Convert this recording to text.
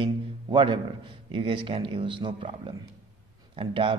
Whatever you guys can use, no problem. And dial.